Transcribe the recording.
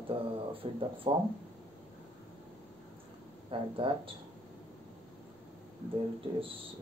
The feedback form, add that. There it is.